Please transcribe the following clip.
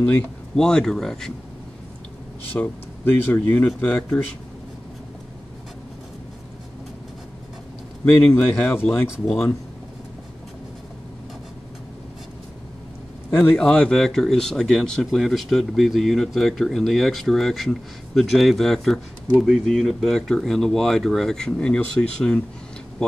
The y direction. So these are unit vectors, meaning they have length 1. And the I vector is, again, simply understood to be the unit vector in the x direction. The j vector will be the unit vector in the y direction. And you'll see soon why.